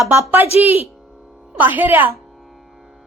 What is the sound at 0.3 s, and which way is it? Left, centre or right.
A woman's voice, right.